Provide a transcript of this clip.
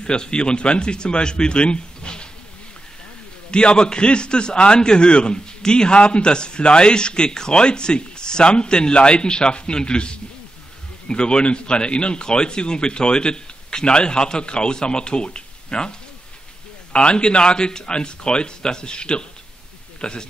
Vers 24 zum Beispiel drin. Die aber Christus angehören, die haben das Fleisch gekreuzigt samt den Leidenschaften und Lüsten. Und wir wollen uns daran erinnern, Kreuzigung bedeutet knallharter, grausamer Tod. Ja? Angenagelt ans Kreuz, dass es stirbt, dass es